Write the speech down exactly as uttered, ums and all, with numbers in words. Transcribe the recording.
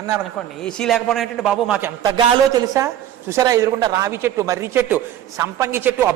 అన్నారు అనుకోండి, ఏసీ లేకపోవడం ఏంటంటే బాబు మాకు ఎంత గాలో తెలుసా, చూసారా ఎదురుకుండా రావి చెట్టు, మర్రి చెట్టు, సంపంగి చెట్టు.